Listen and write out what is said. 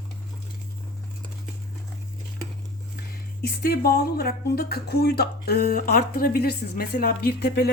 İsteğe bağlı olarak bunda kakaoyu da arttırabilirsiniz. Mesela bir tepele.